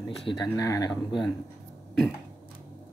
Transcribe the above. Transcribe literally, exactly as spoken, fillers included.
นี่คือด้านหน้านะครับเพื่อนๆ